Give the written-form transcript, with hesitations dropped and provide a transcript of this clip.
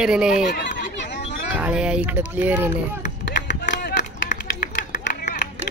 आहे ना एक काळ्या इकडं प्लेअर आहे ना.